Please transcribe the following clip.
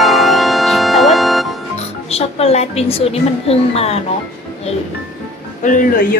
แต่ว่า ช็อกโกแลตบิงซูนี่มันเพิ่งมาเนาะ ก็เลยเหลือเย